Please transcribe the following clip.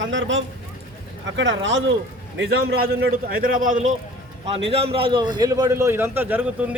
సందర్భం అక్కడ రాజు నిజాం రాజు ఉన్నాడు హైదరాబాదులో. ఆ నిజాం రాజు ఏలుబడిలో ఇదంతా జరుగుతుంది.